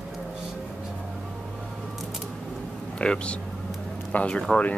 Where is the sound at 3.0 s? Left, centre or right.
Left.